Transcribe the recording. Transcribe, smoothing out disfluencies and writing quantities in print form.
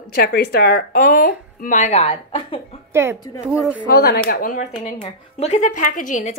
Jeffree Star. Oh my God. They're beautiful. Hold on, I got one more thing in here. Look at the packaging. It's